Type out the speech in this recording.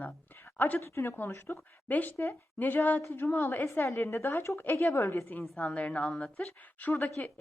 Acı tütünü konuştuk. 5'te Necati Cumalı eserlerinde daha çok Ege bölgesi insanlarını anlatır. Şuradaki